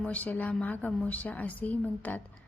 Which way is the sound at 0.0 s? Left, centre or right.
Left.